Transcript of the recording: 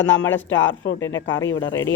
നമ്മുടെ സ്റ്റാർ ഫ്രൂട്ടിന്റെ കറി ഇവിടെ റെഡി.